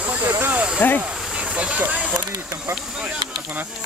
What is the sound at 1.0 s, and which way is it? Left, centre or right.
Speech, centre.